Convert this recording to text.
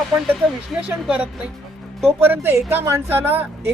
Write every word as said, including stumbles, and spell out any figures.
आपण त्याचं विश्लेषण करत नाही, तोपर्यंत एका माणसाला.